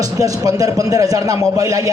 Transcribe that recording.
10-10, 15-15 હજારના મોબાઈલ આવ્યા.